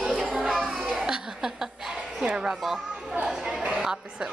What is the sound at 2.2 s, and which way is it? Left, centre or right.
Speech, right.